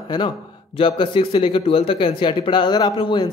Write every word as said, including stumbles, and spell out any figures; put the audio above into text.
है ना, जो आपका सिक्स से लेकर ट्वेल्थ तक N C E R T पढ़ा, अगर आपने वो।